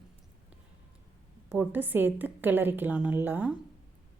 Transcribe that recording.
போட்டு சேர்த்து கிளறிக்கலாம் நல்லா.